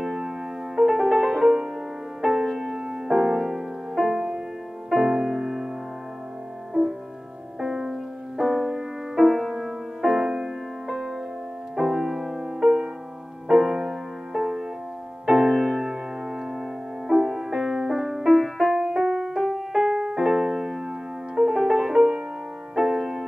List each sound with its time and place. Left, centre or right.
0.0 s music: centre
7.6 s music: centre
12.6 s music: right
13.5 s music: centre
19.3 s music: centre